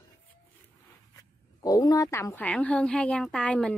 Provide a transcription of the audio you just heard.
Củ nó tầm khoảng hơn 2 gang tay mình.